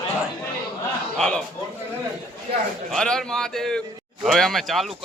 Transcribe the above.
હાલો, હર હર મહાદેવ. હવે અમે ચાલુ.